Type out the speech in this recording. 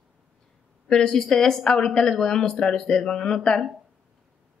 Pero si ustedes, ahorita les voy a mostrar, ustedes van a notar